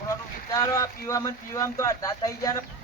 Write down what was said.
વિચારો, આ પીવામાં ને પીવામાં તો અડધા થઈ ગયા ને.